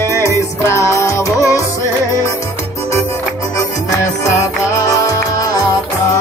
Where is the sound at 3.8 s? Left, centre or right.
Left.